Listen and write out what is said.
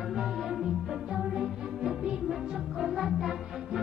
Chocolate.